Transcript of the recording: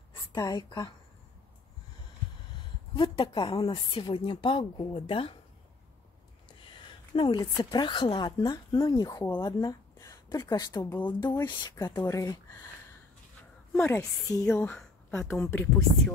Стайка. Вот такая у нас сегодня погода. На улице прохладно, но не холодно. Только что был дождь, который моросил, потом припустил.